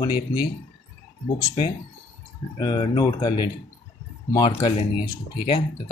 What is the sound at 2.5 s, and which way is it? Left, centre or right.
Speech, centre.